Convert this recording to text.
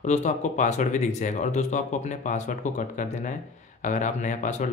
और दोस्तों आपको पासवर्ड भी दिख जाएगा। और दोस्तों आपको अपने पासवर्ड को कट कर देना है। अगर आप नया पासवर्ड।